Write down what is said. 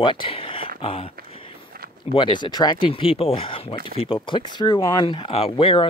What is attracting people? What do people click through on? Where are